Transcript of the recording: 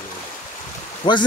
Wazi.